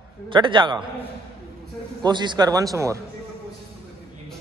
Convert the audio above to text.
चढ़ जाएगा, कोशिश कर वंस मोर।